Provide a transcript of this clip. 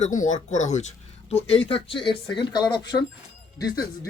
এরকম ওয়ার্ক করা হয়েছে। তো এই থাকছে এর second colour option.